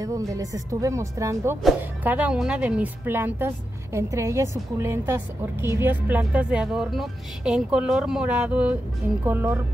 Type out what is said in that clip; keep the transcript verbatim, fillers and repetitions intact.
Donde les estuve mostrando cada una de mis plantas, entre ellas suculentas, orquídeas, plantas de adorno en color morado, en color.